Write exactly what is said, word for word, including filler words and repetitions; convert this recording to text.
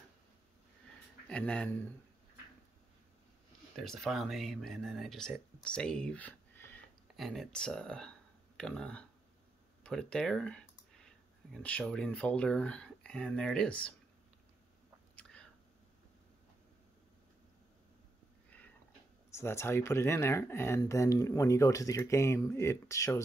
And then there's the file name, and then I just hit save, and it's uh, gonna put it there. I can show it in folder, and there it is. So that's how you put it in there. And then when you go to the, your game, it shows.